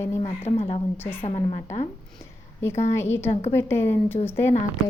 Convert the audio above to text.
మాత్రం అలా ఉంచేస్తామన్నమాట. ఇక ఈ ట్రంక్ పెట్టేది చూస్తే నాకు.